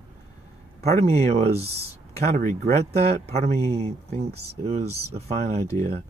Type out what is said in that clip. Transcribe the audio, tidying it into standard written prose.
Part of me was kind of regret that. Part of me thinks it was a fine idea.